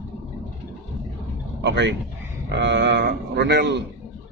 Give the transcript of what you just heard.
Okay. Ronel.